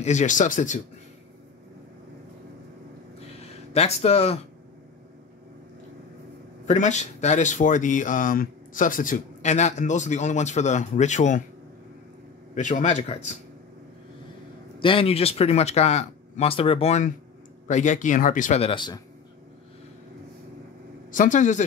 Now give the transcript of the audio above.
Is your substitute. That's the pretty much that is for the substitute, and those are the only ones for the ritual magic cards. Then you just pretty much got Monster Reborn, Raigeki, and Harpie's Feather Duster. Sometimes there's a